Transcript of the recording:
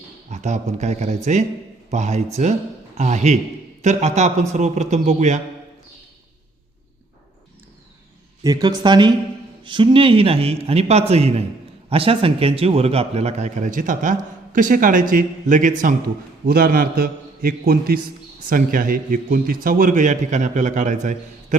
आता आपण काय करायचंय, पाहायचं आहे. तर आता आपण सर्वप्रथम बघूया, एकक स्थानी शून्यही नाही आणि पाचही नाही अशा संख्यांचे वर्ग आपल्याला काय करायचे आता कसे काढायचे लगेच सांगतो. उदाहरणार्थ 29 संख्या आहे, 29चा वर्ग या ठिकाणी आपल्याला काढायचा आहे. तर